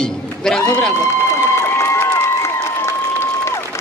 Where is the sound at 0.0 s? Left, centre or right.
Centre.